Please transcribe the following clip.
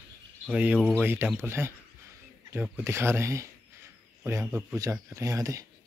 और ये वो वही टेम्पल है जो आपको दिखा रहे हैं और यहाँ पर पूजा कर रहे हैं आधे।